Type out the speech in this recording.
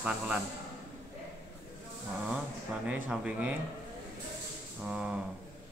Pelan-pelan. Heeh, depane, sampinge. Oh.